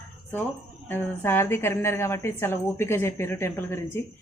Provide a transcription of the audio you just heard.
So సారథి కరీంనగర్ కాబట్టి చాలా ఓపికగా చెప్పారు టెంపుల్ గురించి.